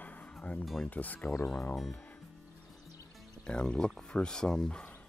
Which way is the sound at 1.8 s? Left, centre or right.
Centre.